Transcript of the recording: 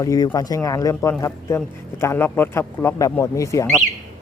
รีวิวการใช้งานเริ่มต้นครับเริ่มจากการล็อกรถครับล็อกแบบโหมดมีเสียงครับ